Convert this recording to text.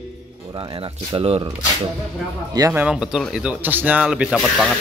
Kurang enak juga lur. Aduh. Ya memang betul itu cesnya lebih dapat banget.